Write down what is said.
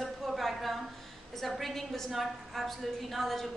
A poor background. His upbringing was not absolutely knowledgeable.